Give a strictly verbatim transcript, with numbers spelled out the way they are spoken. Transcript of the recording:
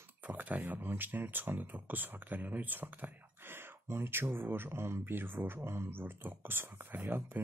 Faktorial. on ikidən üç çıxanda doqquz faktorial üç faktorial. on iki vur on bir vur on vur doqquz faktorial.